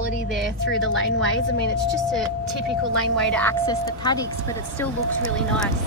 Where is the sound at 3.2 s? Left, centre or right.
Centre.